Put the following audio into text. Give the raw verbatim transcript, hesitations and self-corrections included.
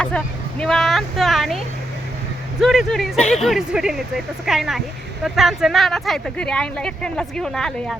असं निवांत आणि जोडी जोडी, सगळी जोडी जोडीनेच आहे, तसं काय नाही. फक्त आमचं नानाच आहे तर घरी, आईला एकट्यांनाच घेऊन आलोय आम्ही.